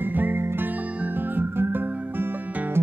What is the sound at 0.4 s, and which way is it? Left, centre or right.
Music, right.